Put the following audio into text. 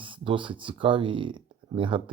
Досить цікаві негативні.